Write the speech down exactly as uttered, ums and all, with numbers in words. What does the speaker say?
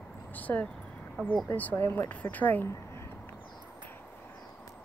So I walked this way and went for a train.